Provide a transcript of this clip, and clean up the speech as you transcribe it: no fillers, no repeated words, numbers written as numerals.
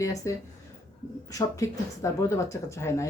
আছে, সব ঠিক থাকছে, তারপরে তো বাচ্চা কাচ্চা হয় না।